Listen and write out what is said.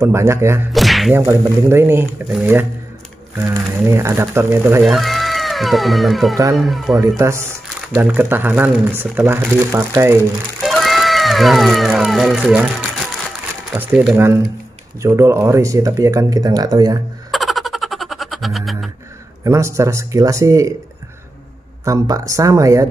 Pun banyak ya. Nah, ini yang paling penting tuh ini katanya ya. Nah, ini adaptornya itulah ya, untuk menentukan kualitas dan ketahanan setelah dipakai ya. Namanya online sih ya, pasti dengan judul ori sih, tapi ya kan kita nggak tahu ya. Nah, memang secara sekilas sih tampak sama ya.